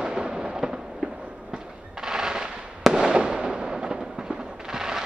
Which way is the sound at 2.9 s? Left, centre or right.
Centre.